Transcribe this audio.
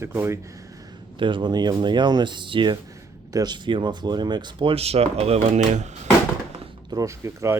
Пластиковий. Теж вони є в наявності. Теж фірма Florimex Польща, але вони трошки краще.